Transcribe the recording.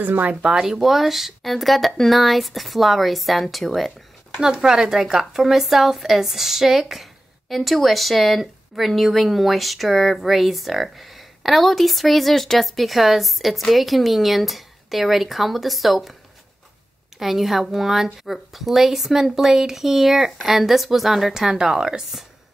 This is my body wash, and it's got that nice flowery scent to it. Another product that I got for myself is Schick Intuition Renewing Moisture Razor. And I love these razors just because it's very convenient. They already come with the soap. And you have one replacement blade here, and this was under $10.